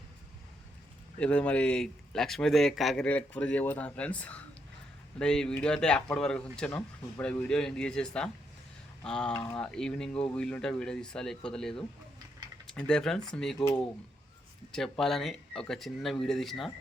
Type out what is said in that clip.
ఈరోజు మరి లక్ష్మీదేవి కాకరకాయ కూర చేయబోతాను ఫ్రెండ్స్. అంటే ఈ వీడియో అయితే అప్పటి వరకు ఉంచాను, ఇప్పుడు వీడియో ఎండ్ చేసేస్తా. ఈవినింగ్ వీలుంటే వీడియో తీస్తా, లేకపోతే లేదు. ఇంతే ఫ్రెండ్స్, మీకు చెప్పాలని ఒక చిన్న వీడియో తీసిన.